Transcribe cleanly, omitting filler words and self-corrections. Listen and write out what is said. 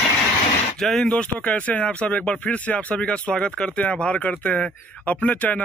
जय हिंद दोस्तों, कैसे हैं आप सब? एक बार फिर से आप सभी का स्वागत करते हैं, आभार करते हैं अपने चैनल।